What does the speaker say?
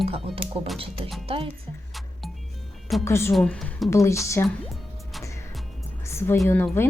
Отако, бачите, хитається. Покажу ближче свою новинку.